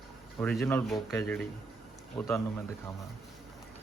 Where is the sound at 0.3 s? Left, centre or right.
Centre.